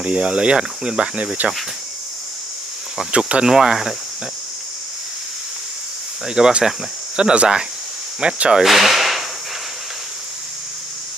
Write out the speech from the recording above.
Thì lấy hẳn khúc nguyên bản này về trồng, khoảng chục thân hoa đấy. Đấy. Đây các bác xem này, rất là dài, mét trời luôn.